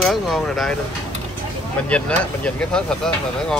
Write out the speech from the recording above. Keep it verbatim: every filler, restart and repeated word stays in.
Rất ngon rồi đây nè. Mình nhìn á, mình nhìn cái thớ thịt á là nó ngon.